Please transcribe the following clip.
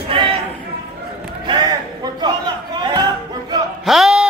Work up. Work up. Hey!